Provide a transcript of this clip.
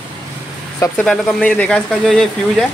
सबसे पहले तो हमने ये देखा इसका जो ये फ्यूज है।